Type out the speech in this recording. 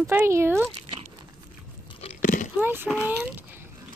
For you. Hi, friend.